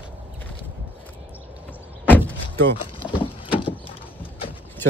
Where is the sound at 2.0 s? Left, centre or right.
Centre.